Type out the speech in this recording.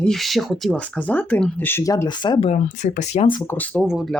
І ще хотіла сказати, що я для себе цей пасьянс використовую для